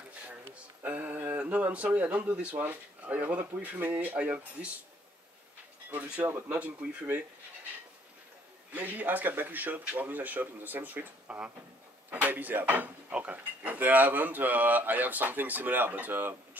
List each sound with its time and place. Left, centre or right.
0.8 s speech: right
6.5 s speech: right
8.7 s speech: right
12.1 s speech: right
13.1 s speech: right